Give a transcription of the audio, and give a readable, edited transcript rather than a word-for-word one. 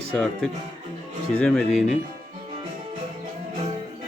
Artık çizemediğini.